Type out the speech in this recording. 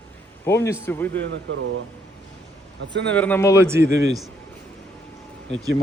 Повністю видоєна корова. А це, мабуть, молоді, дивись. Які.